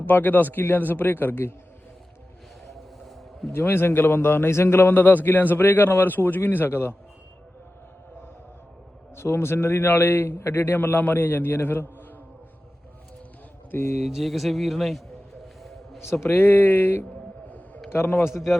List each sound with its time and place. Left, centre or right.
0.1 s a man's voice: left
3.5 s a man's voice: left
4.9 s a man's voice: left
9.1 s a man's voice: left
10.7 s a man's voice: left
14.0 s speech: centre
16.2 s a man's voice: left